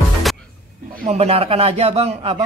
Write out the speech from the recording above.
Membenarkan aja, Abang. Abang.